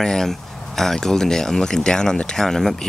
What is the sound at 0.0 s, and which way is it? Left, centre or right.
Speech, centre.